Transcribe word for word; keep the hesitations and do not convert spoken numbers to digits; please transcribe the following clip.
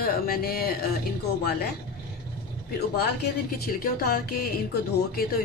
मैंने इनको उबाला है। फिर उबाल के इनके छिलके उतार के इनको धो के तो।